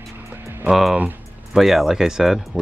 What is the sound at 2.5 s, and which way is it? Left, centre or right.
Speech, right.